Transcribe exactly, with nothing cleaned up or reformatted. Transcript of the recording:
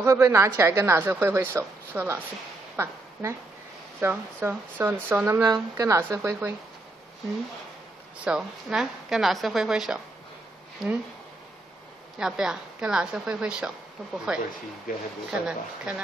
会不会拿起来跟老师挥挥手，说老师棒，来，手手手手能不能跟老师挥挥？嗯，手来跟老师挥挥手，嗯，要不要跟老师挥挥手？会不会？可能可能。